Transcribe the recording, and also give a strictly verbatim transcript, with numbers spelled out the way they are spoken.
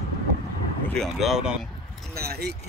What you gonna drive it on? Nah, he.